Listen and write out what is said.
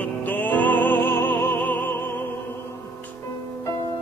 Dort.